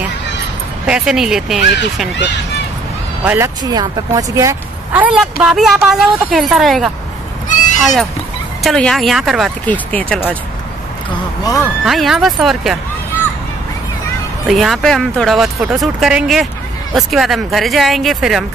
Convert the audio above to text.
पैसे नहीं लेते हैं ये ट्यूशन के। और लक्ष्य यहाँ पे पहुंच गया है। अरे लक्ष्य भाभी आप आ जाओ, वो तो खेलता रहेगा, आ जाओ। चलो यहाँ करवाते खींचते हैं, चलो आ जाओ। कहाँ? वहाँ? हाँ यहाँ बस, और क्या। तो यहाँ पे हम थोड़ा बहुत फोटो शूट करेंगे, उसके बाद हम घर जाएंगे, फिर हम।